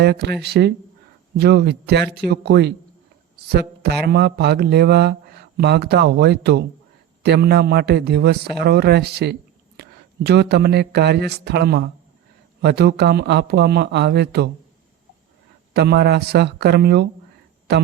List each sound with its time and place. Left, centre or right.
0.0 s a man's voice: right
15.7 s a man's voice: right